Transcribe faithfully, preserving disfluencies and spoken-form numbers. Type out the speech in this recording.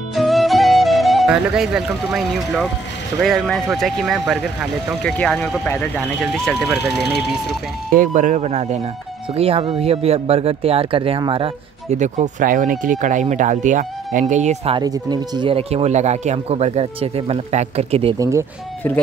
Hello guys, welcome to my new blog. तो guys अभी मैंने सोचा कि मैं बर्गर खा लेता हूँ क्योंकि आज मेरे को पैदल जाना है, जल्दी चलते बर्गर लेने, बीस रुपये एक बर्गर बना देना। तो गाइस यहाँ पे भैया बर्गर तैयार कर रहे हैं हमारा। ये देखो फ्राई होने के लिए कढ़ाई में डाल दिया। एंड गाइस ये सारे जितने भी चीज़ें रखी हैं वो लगा के हमको बर्गर अच्छे से बना पैक करके दे देंगे। फिर।